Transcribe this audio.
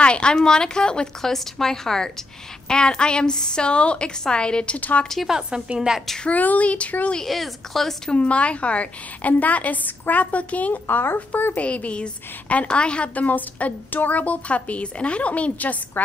Hi, I'm Monica with Close to My Heart, and I am so excited to talk to you about something that truly, truly is close to my heart, and that is scrapbooking our fur babies. And I have the most adorable puppies, and I don't mean just